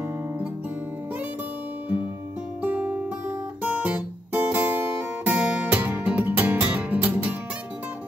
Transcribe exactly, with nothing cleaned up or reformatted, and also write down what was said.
(no speech)